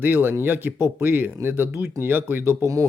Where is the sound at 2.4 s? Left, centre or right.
Right.